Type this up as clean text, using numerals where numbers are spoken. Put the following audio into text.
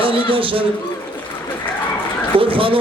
Değerli gençlerim, Urfalı.